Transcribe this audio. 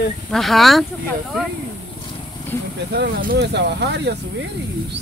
Ajá. Y así empezaron las nubes a bajar y a subir y...